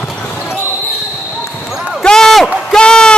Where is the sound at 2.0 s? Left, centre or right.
Centre.